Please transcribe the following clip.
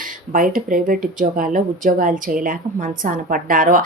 బయట ప్రైవేట్ ఉద్యోగాల్లో ఉద్యోగాలు చేయలేక మంచాన పడ్డారు.